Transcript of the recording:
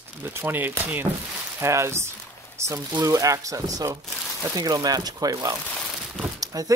The 2018 has some blue accents, so I think it'll match quite well. I think.